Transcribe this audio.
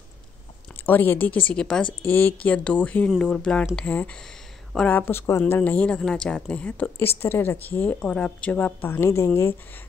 और यदि किसी के पास एक या दो ही इंडोर प्लांट हैं और आप उसको अंदर नहीं रखना चाहते हैं तो इस तरह रखिए और आप जब आप पानी देंगे।